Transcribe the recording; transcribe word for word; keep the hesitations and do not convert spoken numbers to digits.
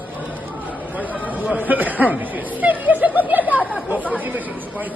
Wstyd jeszcze kobieta atakować! Rozchodzimy się, proszę Państwa.